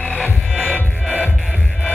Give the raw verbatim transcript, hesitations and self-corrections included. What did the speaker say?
(no speech)